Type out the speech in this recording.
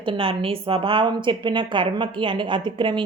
నీ స్వభావం చెప్పిన కర్మకి అతిక్రమించి.